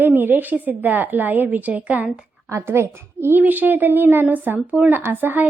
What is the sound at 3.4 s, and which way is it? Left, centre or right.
Speech, right.